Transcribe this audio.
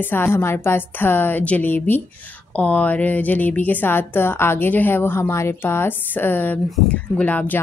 साथ हमारे पास था जलेबी, और जलेबी के साथ आगे जो है वो हमारे पास गुलाब जामुन।